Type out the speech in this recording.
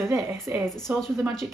So this is Sorcerer of the Magic